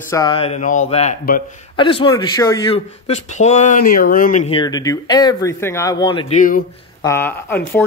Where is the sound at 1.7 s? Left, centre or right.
Left.